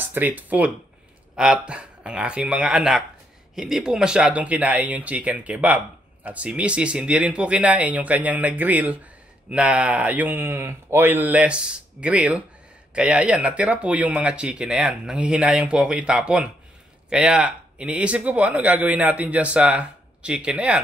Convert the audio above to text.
Street food. At ang aking mga anak, hindi po masyadong kinain yung chicken kebab. At si Mrs. hindi rin po kinain yung kanyang nag-grill na yung oilless grill. Kaya yan, natira po yung mga chicken na yan. Nanghihinayang po ako itapon. Kaya iniisip ko po ano gagawin natin dyan sa chicken na yan.